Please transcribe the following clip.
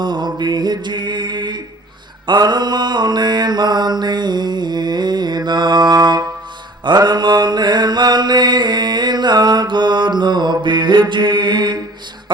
নবীজি আর মনে মানে না, আর মনে মানে না গো নবীজি।